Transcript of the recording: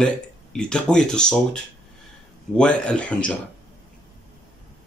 لتقوية الصوت والحنجرة.